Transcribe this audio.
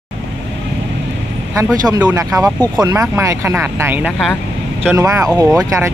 ท่านผู้ชมดูนะคะว่าผู้คนมากมายขนาดไหนนะคะ จนว่าโอ้โหจรา